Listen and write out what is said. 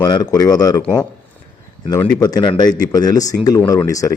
50,000 குறைவாக தான் இருக்கும். இந்த வண்டி பார்த்தீங்கன்னா 2017 சிங்கிள் ஓனர் வண்டி சார்.